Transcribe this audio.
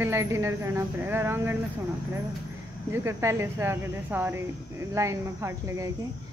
Dinner करना पड़ेगा और आंगन में सोना पड़ेगा, जो कि पहले सोया करते सारे लाइन में खाट लगा के।